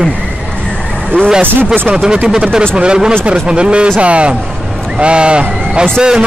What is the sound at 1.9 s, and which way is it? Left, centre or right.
Speech, right.